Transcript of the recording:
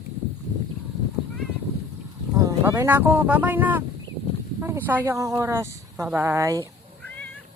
Oh, bye-bye na ako. Bye-bye na. Ay, sayang ang oras. Bye-bye.